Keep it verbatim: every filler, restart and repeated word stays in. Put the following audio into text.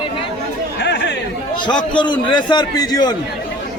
শখ করুন racer pigeon.